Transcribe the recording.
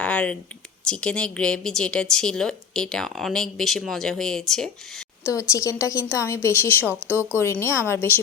আর চিকেনের গ্রেভি যেটা ছিল এটা অনেক বেশি মজা হয়েছে। তো চিকেনটা কিন্তু আমি বেশি শক্তও করিনি, আবার বেশি।